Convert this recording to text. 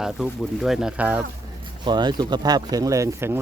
าธุบุญด้วยนะครับ ขอให้สุขภาพแข็งแรงแข็ง